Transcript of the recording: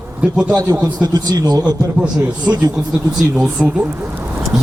Депутатів Конституційного, перепрошую, суддів Конституційного суду.